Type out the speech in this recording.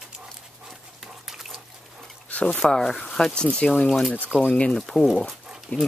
So far, Hudson's the only one that's going in the pool. You can